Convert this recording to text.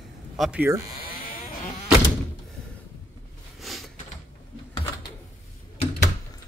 Up here.